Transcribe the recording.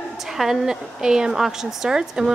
10 a.m. auction starts, and when